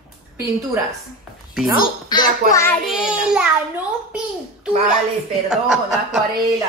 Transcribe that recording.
Pinturas. ¿No? De acuarela, no pintura. Vale, perdón, acuarela.